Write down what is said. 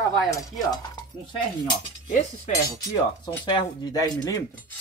Cravar ela aqui, ó, uns ferrinhos, ó. Esses ferros aqui, ó, são os ferros de 10 milímetros.